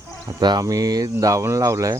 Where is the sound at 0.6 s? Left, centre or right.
Right.